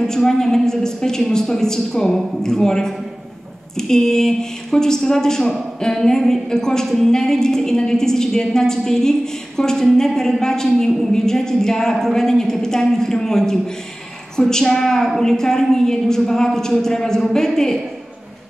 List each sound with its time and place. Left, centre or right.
0.0 s speech: centre